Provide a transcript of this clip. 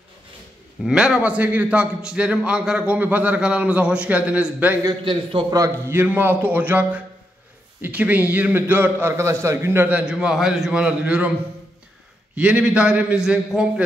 Merhaba sevgili takipçilerim, Ankara Kombi Pazarı kanalımıza hoş geldiniz. Ben Gökdeniz Toprak. 26 Ocak 2024 arkadaşlar, günlerden cuma, hayırlı cumalar diliyorum. Yeni bir dairemizin komple